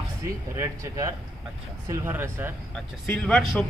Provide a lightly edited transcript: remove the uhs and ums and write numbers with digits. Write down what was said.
Red checker, আচ্ছা, silver racer. আচ্ছা, silver.